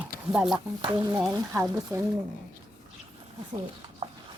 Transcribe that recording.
Balak kong kunin, harvestin. Kasi.